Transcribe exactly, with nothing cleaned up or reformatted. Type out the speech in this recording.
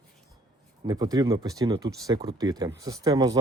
Не потрібно постійно тут все крутити. Система.